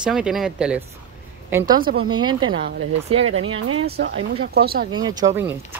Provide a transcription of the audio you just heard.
Y tienen el teléfono. Entonces, pues mi gente, nada, les decía que tenían eso. Hay muchas cosas aquí en el shopping este.